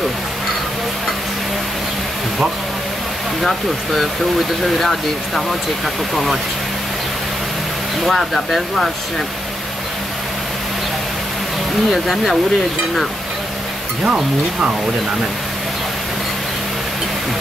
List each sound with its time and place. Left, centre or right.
3.4 s speech: centre
8.1 s speech: centre
11.9 s speech: centre
14.0 s speech: right